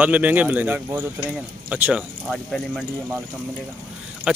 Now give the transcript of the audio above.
बाद में महंगे मिलेंगे। बहुत उतरेंगे ना। अच्छा, आज पहली मंडी है, माल कम मिलेगा।